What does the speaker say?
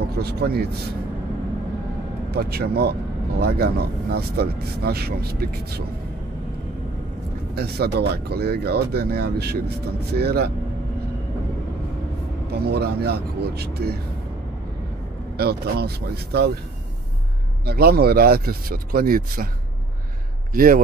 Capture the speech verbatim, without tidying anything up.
Kroz Konjic, pa ćemo lagano nastaviti s našom spikicom. E sad ovaj kolega ode, nema više distancera, pa moram ja kočiti. Evo tamo smo i stali. Na glavnoj raskrsnici od Konjica, lijevo.